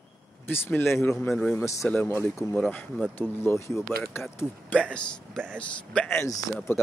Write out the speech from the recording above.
Bismillahirrahmanirrahim. Assalamualaikum warahmatullahi wabarakatuh. Best, best, best. Apa